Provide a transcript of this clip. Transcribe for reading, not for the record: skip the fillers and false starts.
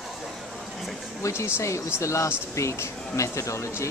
I think. Would you say it was the last big methodology?